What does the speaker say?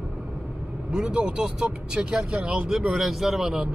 Bunu da otostop çekerken aldığım öğrenciler bana anlattı.